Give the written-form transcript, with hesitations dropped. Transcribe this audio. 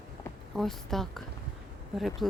Ось так. Переплили.